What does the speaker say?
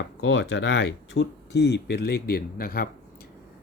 ก็จะได้ชุดที่เป็นเลขเด่นนะครับ